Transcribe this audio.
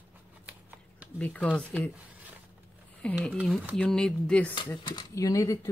Because you need this, you need it to